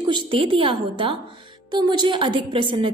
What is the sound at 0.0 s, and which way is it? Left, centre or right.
A woman's voice, centre.